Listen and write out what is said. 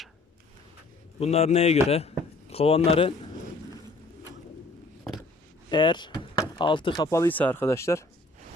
Bunlar neye göre? Kovanların eğer altı kapalıysa arkadaşlar.